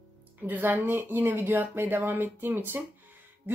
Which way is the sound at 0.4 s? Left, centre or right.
Right.